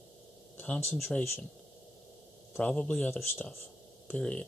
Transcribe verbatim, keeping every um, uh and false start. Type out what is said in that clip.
Concentration, probably other stuff. Period.